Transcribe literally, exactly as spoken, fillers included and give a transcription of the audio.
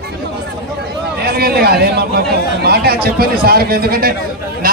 మాట చెప్పండి సార్, ఎందుకంటే.